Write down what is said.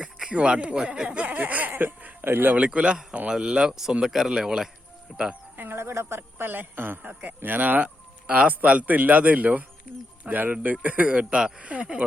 പാട്ട്. ഇല്ല, വിളിക്കൂല. നമ്മളെല്ലാം സ്വന്തക്കാരല്ലേ ഓളെ കേട്ടാ. ഞങ്ങളെ കൂടെ പറപ്പല്ലേ. ഓക്കെ. ഞാൻ ആ സ്ഥലത്ത് ഇല്ലാതെ ഇല്ലോ ഞാനുണ്ട് കേട്ടാ.